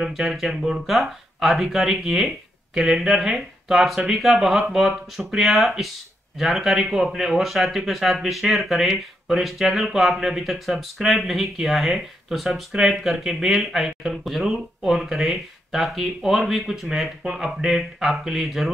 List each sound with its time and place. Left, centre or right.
0.0 s speech: centre